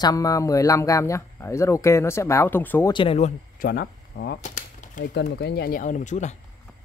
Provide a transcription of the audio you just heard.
115g nhá. Đấy, rất ok, nó sẽ báo thông số trên này luôn, chuẩn lắm. Đó. Đây, cân một cái nhẹ nhẹ hơn một chút này.